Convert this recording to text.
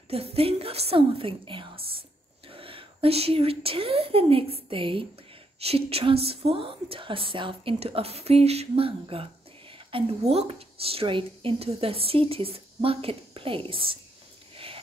to think of something else. When she returned the next day, she transformed herself into a fishmonger and walked straight into the city's marketplace.